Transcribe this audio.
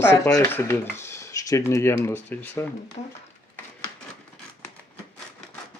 Насипаєш собі в щільні ємності і все. Так.